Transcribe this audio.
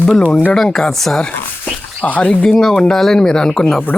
జబ్బులు ఉండడం కాదు సార్, ఆరోగ్యంగా ఉండాలని మీరు అనుకున్నప్పుడు.